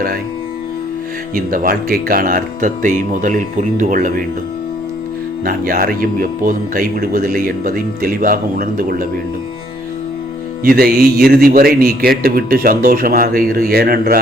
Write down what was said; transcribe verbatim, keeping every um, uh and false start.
இந்த வாழ்க்கைக்கான அர்த்தத்தை முதலில் புரிந்து கொள்ள வேண்டும். நான் யாரையும் எப்போதும் கைவிடுவதில்லை என்பதையும் தெளிவாக உணர்ந்து கொள்ள வேண்டும். இதை இறுதி வரை நீ கேட்டுவிட்டு சந்தோஷமாக இரு. ஏனென்றால்.